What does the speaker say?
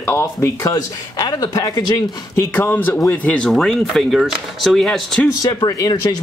Off because out of the packaging, he comes with his ring fingers. So he has two separate interchangeable